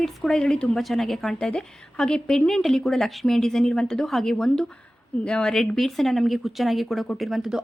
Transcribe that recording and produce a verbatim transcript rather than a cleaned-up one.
Beads ಕೂಡ ಇದರಲ್ಲಿ ತುಂಬ ಚೆನ್ನಾಗಿ ಕಾಣ್ತಾ ಇದೆ. ಹಾಗೆ ಪೆಂಡೆಂಟಲ್ಲಿ ಕೂಡ ಲಕ್ಷ್ಮಿಯ ಡಿಸೈನ್ ಇರುವಂಥದ್ದು. ಹಾಗೆ ಒಂದು ರೆಡ್ ಬೀಡ್ಸನ್ನು ನಮಗೆ ಕುಚ್ಚನಾಗಿ ಕೂಡ ಕೊಟ್ಟಿರುವಂಥದ್ದು.